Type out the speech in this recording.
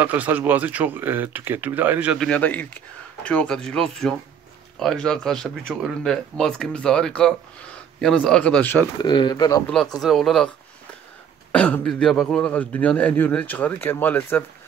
Arkadaşlar saç boyası çok tüketiyor. Bir de ayrıca dünyada ilk tüy yok edici losyon. Ayrıca arkadaşlar birçok üründe maskemiz de harika. Yalnız arkadaşlar ben Abdullah Kızılay olarak bir Diyarbakır olarak dünyanın en iyi ürünleri çıkarırken maalesef.